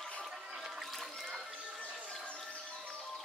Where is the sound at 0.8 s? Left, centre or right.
Centre.